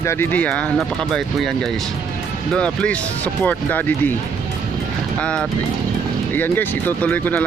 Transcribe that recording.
Daddy D ha, napakabait po yan guys. Please support Daddy D. At yan guys, itutuloy ko na lang.